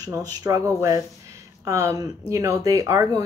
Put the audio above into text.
Struggle with, you know, they are going